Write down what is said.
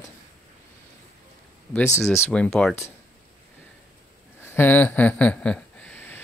This is the swim part.